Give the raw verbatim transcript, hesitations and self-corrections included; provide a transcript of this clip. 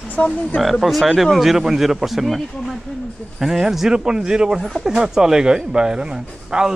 Something. Apple साइडै पनि zero point zero पर्सेन्टमा। बेरीकोमा थियो नि त्यो। होइन यार, zero point zero percent कतिखेर चलेको है बाहिर न।